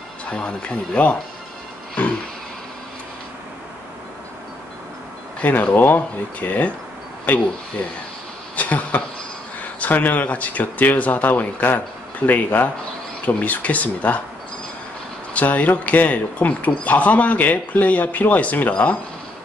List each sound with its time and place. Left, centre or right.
0.2 s speech: left
5.4 s speech: left
8.5 s a sound: left
9.6 s speech: left
15.3 s speech: left